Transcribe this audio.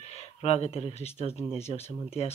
Roagă-te lui Hristos Dumnezeu să mântuiască.